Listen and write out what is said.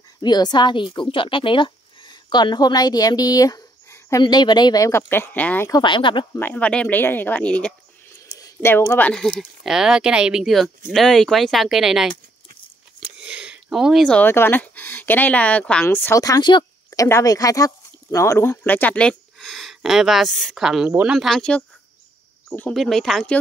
Vì ở xa thì cũng chọn cách đấy thôi. Còn hôm nay thì em đi, em đây vào đây và em gặp cái đấy, không phải em gặp đâu mà em vào đây em lấy đây này, các bạn nhìn thấy chưa? Đẹp không các bạn? Đó, cái này bình thường. Đây, quay sang cây này này. Ôi rồi các bạn ơi. Cái này là khoảng 6 tháng trước em đã về khai thác nó đúng không? Nó chặt lên. Và khoảng 4-5 tháng trước, cũng không biết mấy tháng trước.